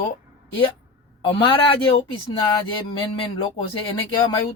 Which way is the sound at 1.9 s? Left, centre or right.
Centre.